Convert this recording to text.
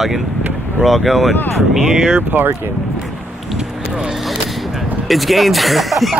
We're all going Premier Parking. It's game time.